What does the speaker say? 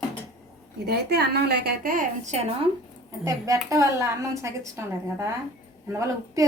ఇదైతే అన్నం లేకైతే ఉంచాను. అంటే బెట్ట వల్ల అన్నం సగించడం లేదు కదా, అందువల్ల ఉప్పు.